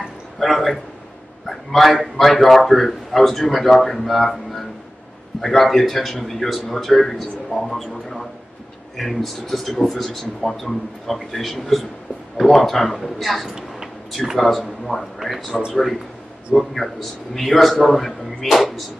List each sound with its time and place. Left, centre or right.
0.4 s a man's voice: centre
13.5 s a sound: centre
14.3 s a man's voice: centre